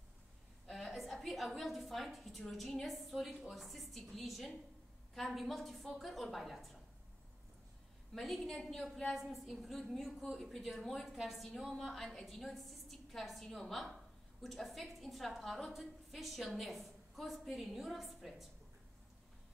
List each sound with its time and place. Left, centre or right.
0.7 s a woman's voice: centre
8.1 s a woman's voice: centre